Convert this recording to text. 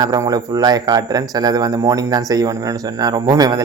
அப்புறம் உங்களுக்கு ஃபுல்லாக காட்டுறேன். சிலது வந்து மார்னிங் தான் செய்யணும்னு சொன்னால் ரொம்பவுமே வந்து.